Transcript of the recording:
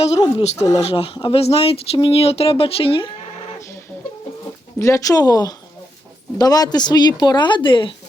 Я зроблю стелажа. А ви знаєте, чи мені його треба, чи ні? Для чого давати свої поради?